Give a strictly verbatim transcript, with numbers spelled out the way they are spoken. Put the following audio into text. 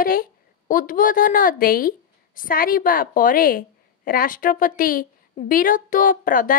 ରେ ଉଦ୍ବୋଧନ ଦେଇ ସାରିବା ପରେ ରାଷ୍ଟ୍ରପତି ବୀରତ୍ୱ ପ୍ରଦାନ।